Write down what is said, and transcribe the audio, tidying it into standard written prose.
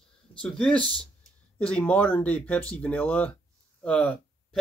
So this is a modern day Pepsi Vanilla.